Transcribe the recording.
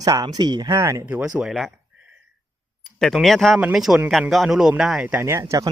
3 4 5เนี่ยถือว่าสวยแล้ว แต่ตรงเนี้ยถ้ามันไม่ชนกันก็อนุโลมได้ แต่เนี้ยจะค่อน